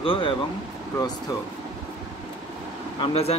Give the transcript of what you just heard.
এবং প্রস্থ। আমরা জানি।